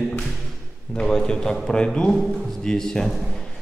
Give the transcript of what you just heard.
Давайте вот так пройду. Здесь.